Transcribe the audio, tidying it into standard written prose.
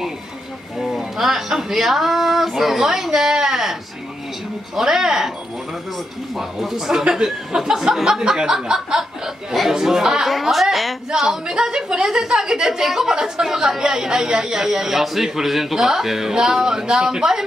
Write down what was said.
あ、いやー、すごいね。俺。お年玉で、お年玉でやるな。あれ、じゃあ、おめだちプレゼントあげて、チェコもらったのか。いやいやいやいやいやいや。安いプレゼント買って。何倍。